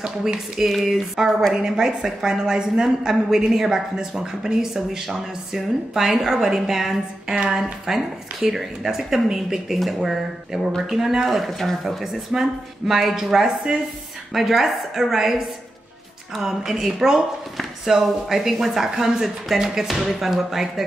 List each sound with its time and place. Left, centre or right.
0.0 s a woman's voice: centre
0.7 s a woman's voice: centre